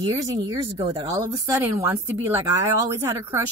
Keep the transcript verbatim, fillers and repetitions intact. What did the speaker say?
Years and years ago that all of a sudden wants to be like, I always had a crush.